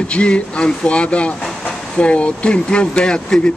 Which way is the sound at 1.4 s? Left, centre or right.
Centre.